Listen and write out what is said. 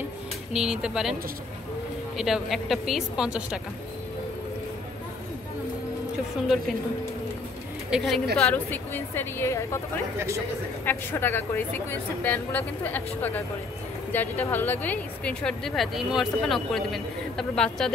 নিয়ে নিতে পারেন। এটা একটা পিস 50 টাকা, খুব সুন্দর কিন্তু। এখানে কিন্তু আরো সিকুয়েন্সের ইয়ে কত করে? 100 টাকা করে। সিকুয়েন্সের ব্যান্ডগুলো কিন্তু 100 টাকা করে। যার যেটা ভালো লাগবে স্ক্রিনশট দিয়ে ভাই ইমো হোয়াটসঅ্যাপে নক করে দেবেন। তারপর বাচ্চাদের।